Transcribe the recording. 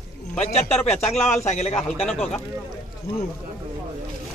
75 रुपया. चांगला माल सांगेल का? हलका नको का?